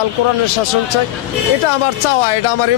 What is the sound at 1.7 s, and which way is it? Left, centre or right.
A man's voice, left.